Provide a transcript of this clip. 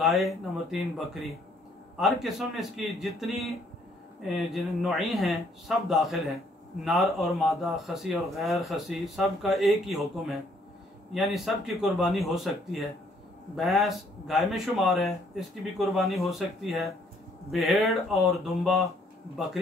गाय, number 3 बकरी। हर किस्म में इसकी जितनी नौई हैं सब दाखिल हैं। नर और मादा, खसी और गैर खसी, सब का एक ही हुक्म है, यानी सब की कुर्बानी हो सकती है। भैंस गाय में शुमार है, इसकी भी कुर्बानी हो सकती है। भेड़ और दुम्बा बकरी।